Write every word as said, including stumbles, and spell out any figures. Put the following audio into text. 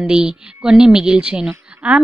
కొన్ని మిగిల్చెను. ఆ.